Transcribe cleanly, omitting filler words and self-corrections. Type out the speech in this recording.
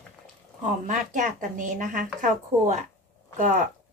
หอมมากจ้าตอนนี้นะคะข้าวคั่วก็